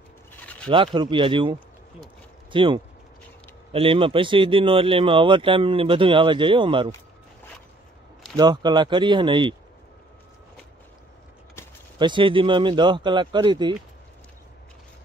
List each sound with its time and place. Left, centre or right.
0.3 s a sound: centre
0.7 s speech: centre
8.4 s speech: centre
12.0 s speech: centre